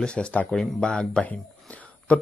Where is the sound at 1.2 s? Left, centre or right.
Left.